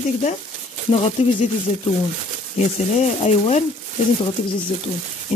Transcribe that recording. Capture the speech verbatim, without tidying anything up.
ده نغطيه بزيت الزيتون. يا سلام، ايوان لازم تغطيه بزيت الزيتون.